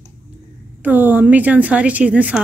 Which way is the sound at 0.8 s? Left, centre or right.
Right.